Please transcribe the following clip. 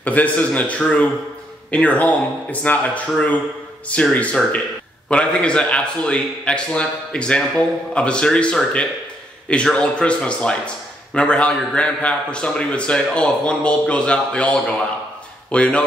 But this isn't a true, in your home, it's not a true series circuit. What I think is an absolutely excellent example of a series circuit is your old Christmas lights. Remember how your grandpap or somebody would say, oh, if one bulb goes out, they all go out. Well, you know